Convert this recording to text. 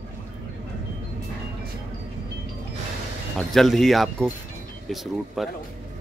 और जल्द ही आपको इस रूट पर।